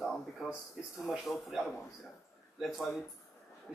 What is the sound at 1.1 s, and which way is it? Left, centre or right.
Speech, centre.